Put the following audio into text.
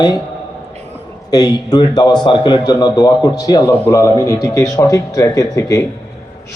এই ডুয়েট দাওয়া সার্কেলের জন্য দোয়া করছি, আল্লাহ রাব্বুল আলামিন এটিকে সঠিক ট্র্যাকে থেকে।